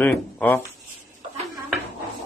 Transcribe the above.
啊。